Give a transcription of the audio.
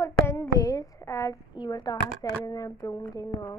For 10 days, as even Taha said, and I bloomed and all.